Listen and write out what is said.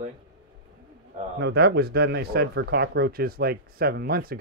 No, that was done, they said, for cockroaches like 7 months ago.